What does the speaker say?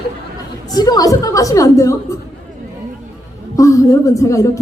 지금 아셨다고 하시면 안 돼요. 아, 여러분, 제가 이렇게.